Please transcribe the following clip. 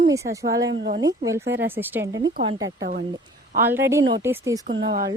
మీ సచివాలయంలోని welfare అసిస్టెంట్ని contact అవ్వండి. Already notice తీసుకున్న వాళ్ళు.